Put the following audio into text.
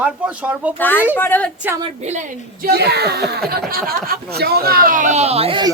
তারপর সর্বোপরি তারপরে হচ্ছে আমার ভিলেন। এই।